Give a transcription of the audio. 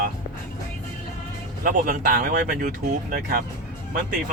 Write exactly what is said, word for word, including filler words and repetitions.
ระบบต่างๆ ไม่ว่าจะเป็น YouTube นะครับ multi.